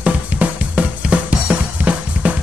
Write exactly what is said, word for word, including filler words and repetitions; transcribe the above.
(no speech)